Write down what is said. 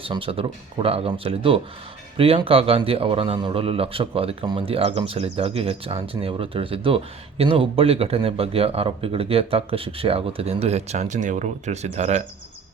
ಸಂಸದರು ಕೂಡ ಆಗಮಿಸಲಿದ್ದು, ಪ್ರಿಯಾಂಕಾ ಗಾಂಧಿ ಅವರನ್ನು ನೋಡಲು ಲಕ್ಷಕ್ಕೂ ಅಧಿಕ ಮಂದಿ ಆಗಮಿಸಲಿದ್ದಾಗಿ ಎಚ್ ಆಂಜನೇಯವರು ತಿಳಿಸಿದ್ದು, ಇನ್ನು ಹುಬ್ಬಳ್ಳಿ ಘಟನೆ ಬಗ್ಗೆ ಆರೋಪಿಗಳಿಗೆ ತಕ್ಕ ಶಿಕ್ಷೆ ಆಗುತ್ತದೆ ಎಂದು ಎಚ್ ಆಂಜನೇಯವರು ತಿಳಿಸಿದ್ದಾರೆ.